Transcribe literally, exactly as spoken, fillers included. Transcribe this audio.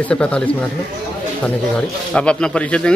से पैंतालीस मिनट में थाने की गाड़ी। आप अपना परिचय देंगे?